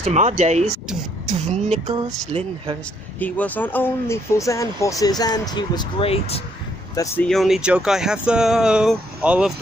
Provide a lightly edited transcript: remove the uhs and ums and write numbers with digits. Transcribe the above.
To my days, Nicholas Lyndhurst. He was on Only Fools and Horses and he was great. That's the only joke I have though. All of